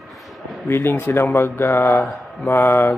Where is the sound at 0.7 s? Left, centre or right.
Left.